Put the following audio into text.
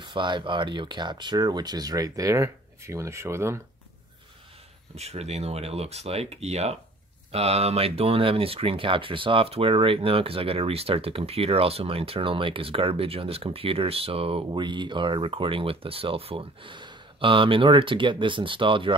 5 audio capture, which is right there, if you want to show them. I'm sure they know what it looks like. Yeah. I don't have any screen capture software right now because I got to restart the computer. Also, my internal mic is garbage on this computer, so we are recording with the cell phone. In order to get this installed, you're